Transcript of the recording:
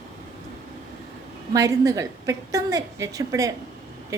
മരുന്നുകൾ പെട്ടെന്ന്.